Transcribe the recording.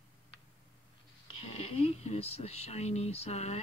Okay, and it's the shiny side.